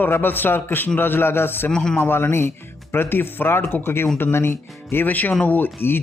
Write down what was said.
rebel star Krishnaraju లాగా సింహం అవ్వాలని ప్రతి ఫ్రాడ్ కుక్కకి ఉంటుందని, ఈ విషయం నువ్వు ఈ